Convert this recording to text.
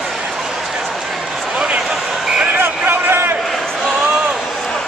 Ready up, Cody!